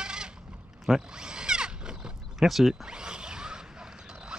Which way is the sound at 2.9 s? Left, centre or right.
Right.